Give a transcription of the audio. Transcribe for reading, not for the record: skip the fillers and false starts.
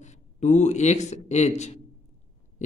2xH।